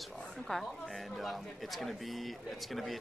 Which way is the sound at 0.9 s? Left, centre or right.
Centre.